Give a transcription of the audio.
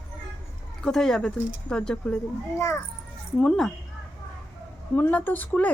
কোথায় যাবে তুমি? দরজা খুলে দিলে। না। মুন্না, মুন্না তো স্কুলে।